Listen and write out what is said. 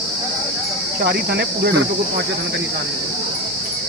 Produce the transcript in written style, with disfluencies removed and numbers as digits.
चार ही थन है पूरे पे, कोई पांचवें थन का निशान नहीं।